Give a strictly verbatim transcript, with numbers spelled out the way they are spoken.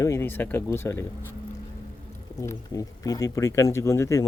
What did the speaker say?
ఇది చక్కగా కూర్చోవాలి. ఇది ఇప్పుడు ఇక్కడ నుంచి గుంజితే.